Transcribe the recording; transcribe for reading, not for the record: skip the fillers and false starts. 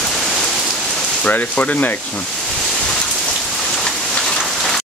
Ready for the next one.